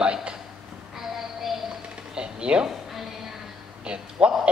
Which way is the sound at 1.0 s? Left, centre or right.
Centre.